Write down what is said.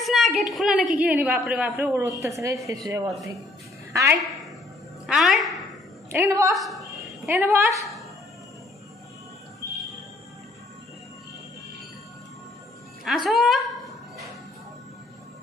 না, গেট খোলা নাকি কি জানি। বাপরে বাপরে, ওর অত্যাচারে শেষ হয়ে যাবো অর্ধেক। আয় আয়, এখানে বস, এখানে বস। আসো।